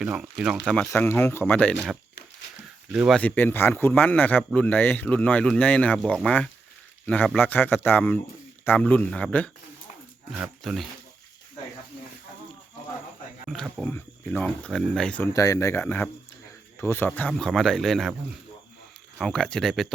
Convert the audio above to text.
พี่น้องสามารถสั่งเฮาเข้ามาได้นะครับ หรือว่าสิเป็นผานขุดมันนะครับ รุ่นไหนรุ่นน้อยรุ่นใหญ่นะครับ บอกมานะครับ ราคาก็ตามรุ่นนะครับเด้อนะครับ ตัวนี้ ครับผมพี่น้องท่านใดสนใจอันใดก็นะครับ โทรสอบถามเข้ามาได้เลยนะครับผม เอากะจะได้ไป